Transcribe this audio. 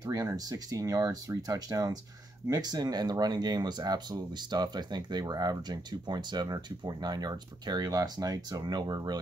316 yards, 3 touchdowns. Mixon and the running game was absolutely stuffed. I think they were averaging 2.7 or 2.9 yards per carry last night, so nowhere really.